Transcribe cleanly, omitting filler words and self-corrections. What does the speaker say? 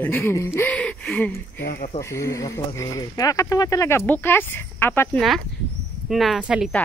Nakakatawa siguro, nakakatawa siguro eh. Nakakatawa talaga. Bukas, apat na salita.